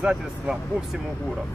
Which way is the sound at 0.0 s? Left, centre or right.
Centre.